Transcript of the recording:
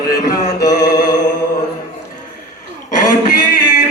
বাদল। অতি।